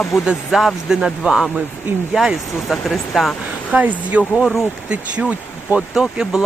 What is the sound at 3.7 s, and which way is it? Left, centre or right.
Speech, right.